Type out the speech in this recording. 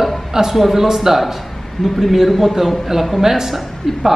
A sua velocidade. No primeiro botão ela começa e para.